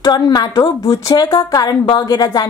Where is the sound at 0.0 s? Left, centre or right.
Left.